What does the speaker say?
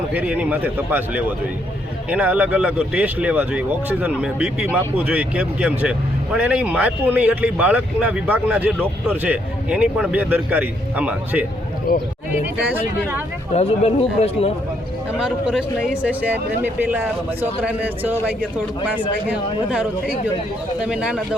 ફેરી એની માથે તપાસ લેવો જોઈએ, એના અલગ અલગ ટેસ્ટ લેવા જોઈએ, ઓક્સિજન, બીપી માપવું જોઈએ, કેમ કેમ છે. પણ એને એ માપ્યું નહીં એટલે ઈ બાળકના વિભાગના જે ડૉક્ટર છે એની પણ બેદરકારી આમાં છે. રાજુબેન, શું પ્રશ્ન? અમારો પ્રશ્ન એ છે સાહેબ, અમે પેલા છોકરાને 6 વાગે થોડુંક 5 વાગે વધારો થઈ ગયો, તમે નાના.